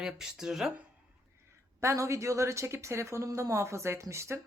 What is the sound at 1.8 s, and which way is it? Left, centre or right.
Speech, right.